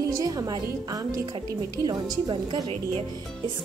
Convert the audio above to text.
लीजिए, हमारी आम की खट्टी मीठी लौंजी बनकर रेडी है। इस